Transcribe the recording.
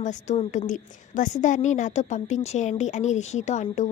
వస్తూ ఉంటుంది. వసుధార్ని నాతో పంపించేయండి అని రిషితో అంటూ.